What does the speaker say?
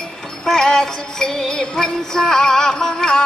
84 พรรษามหา